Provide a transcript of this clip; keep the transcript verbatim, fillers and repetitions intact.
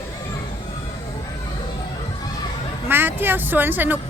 มาเที่ยวสวนสนุก